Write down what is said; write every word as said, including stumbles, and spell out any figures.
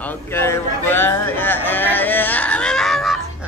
Okay, boy. Yeah, yeah, yeah.